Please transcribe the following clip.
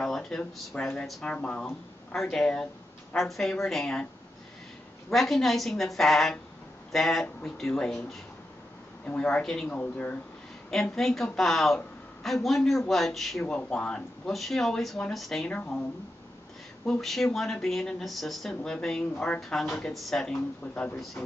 Relatives, whether it's our mom, our dad, our favorite aunt, recognizing the fact that we do age and we are getting older, and think about, I wonder what she will want. Will she always want to stay in her home? Will she want to be in an assisted living or a congregate setting with other seniors?